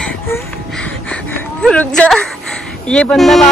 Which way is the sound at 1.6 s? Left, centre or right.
Centre.